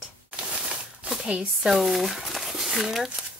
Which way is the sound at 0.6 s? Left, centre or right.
Right.